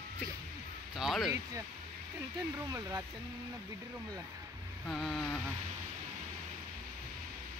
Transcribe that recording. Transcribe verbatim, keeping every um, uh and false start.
చాలు. చిన్న చిన్న రూములు రా, చిన్న బిడ్డి రూములు. ఆ.